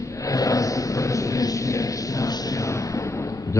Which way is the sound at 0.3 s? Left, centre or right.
Left.